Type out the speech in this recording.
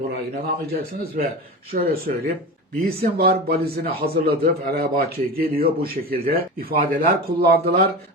Buna inanamayacaksınız ve şöyle söyleyeyim. Bir isim var, valizini hazırladı, Fenerbahçe'ye geliyor, bu şekilde ifadeler kullandılar.